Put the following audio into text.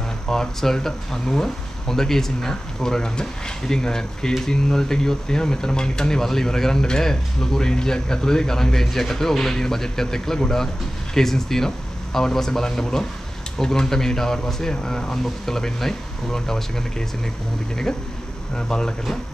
Parts වලට අනුව හොඳ කේසින් එකක් තෝරගන්න. ඉතින් කේසින් වලට ගියොත් එහෙම මෙතන මං හිතන්නේ බලලා ඉවර කරන්න බෑ. ලොකු රේන්ජ් එකක් ඇතුලේ, ගණන් රේන්ජ් එකක් ඇතුලේ ඔයගොල්ලෝ තියෙන බජට් එකත් එක්කලා ගොඩාක් කේසින්ස් තියෙනවා. ආවට පස්සේ බලන්න පුළුවන්. ඔයගොල්ලන්ට මෙහෙට ආවට පස්සේ අන්බොක්ස් කරලා පෙන්නයි ඔයගොල්ලන්ට අවශ්‍ය කරන කේසින් එක කොහොමද කියන එක බලලා කරලා.